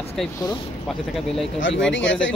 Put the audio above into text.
Subscribe করো, পাশে থাকা বেল আইকনটি অন করে রেখো।